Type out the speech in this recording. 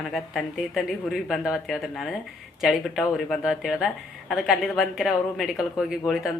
ನನಗೆ ತಂತಿ ತಂಡಿ ಹುರಿ ಬಂದವ ಅಂತ ಹೇಳಿದ್ರೆ, ನಾನು ಚಳಿ ಬಿಟ್ಟಾವ ಹುರಿ ಬಂದವ ಅಂತ ಹೇಳ್ದೆ. ಅದಕ್ಕೆ ಅಲ್ಲಿದ್ದು ಬಂದ್ಕೆರೆ ಅವರು ಮೆಡಿಕಲ್ಗೆ ಹೋಗಿ ಗೋಳಿ ತಂದು.